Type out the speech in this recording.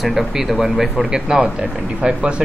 of P, तो 1/4 कितना होता है? 25%।